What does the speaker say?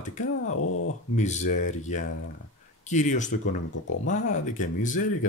Μιζέρια. Κυρίως στο οικονομικό κομμάτι και μιζέρια.